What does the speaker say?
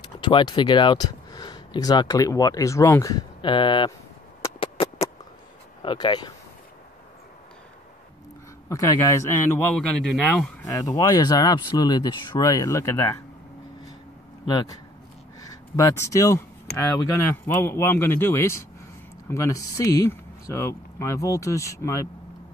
Try to figure out exactly what is wrong. Okay. Okay guys, and what we're gonna do now, the wires are absolutely destroyed. Look at that. Look. But still, what I'm gonna do is, I'm gonna see, so my voltage, my